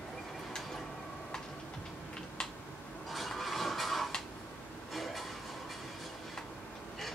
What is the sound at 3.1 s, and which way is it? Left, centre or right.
Rub, centre.